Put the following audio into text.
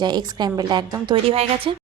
Egg স্ক্র্যাম্বলটা একদম তৈরি হয়ে গেছে।